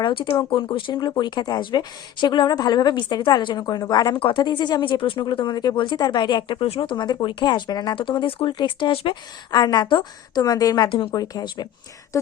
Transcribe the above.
উচিত এবং কোন কোশ্চেনগুলো পরীক্ষাতে আসবে সেগুলো আমরা ভালোভাবে বিস্তারিত আলোচনা করে নেবো। আর আমি কথা দিয়েছি যে আমি যে প্রশ্নগুলো তোমাদেরকে বলছি তার বাইরে একটা প্রশ্ন তোমাদের পরীক্ষায় আসবে না, না তো তোমাদের স্কুল টেক্সটে আসবে আর না তো তোমাদের মাধ্যমিক পরীক্ষায় আসবে। তো।